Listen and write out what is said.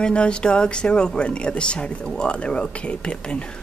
And those dogs, they're over on the other side of the wall. They're okay, Pippin.